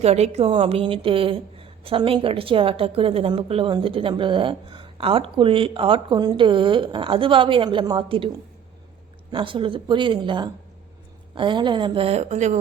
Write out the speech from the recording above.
கிடைக்கும் அப்படின்ட்டு சமயம் கிடைச்சா டக்குன்னு அது நமக்குள்ளே வந்துட்டு நம்மளை ஆட்கொண்டு அதுவாகவே நம்மளை மாற்றிடும். நான் சொல்கிறது புரியுதுங்களா? அதனால் நம்ம வந்து.